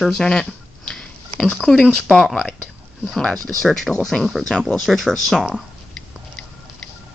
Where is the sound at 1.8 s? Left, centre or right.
Centre.